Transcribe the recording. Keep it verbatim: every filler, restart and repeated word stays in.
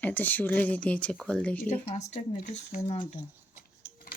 এত শিউলি দিয়ে দিয়েছে, খোল দেখি। এটা ফার্স্ট টাইম, এটা সোনাটা।